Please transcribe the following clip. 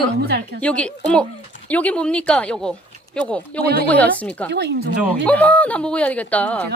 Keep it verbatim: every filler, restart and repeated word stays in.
너무 잘 키웠어. 여기 어머, 여기 뭡니까? 요거 요거 요거 누구 해왔습니까? 이거 임종옥입니다. 어머, 나 먹어야 되겠다.